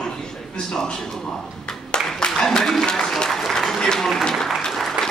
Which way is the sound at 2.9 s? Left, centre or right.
Centre.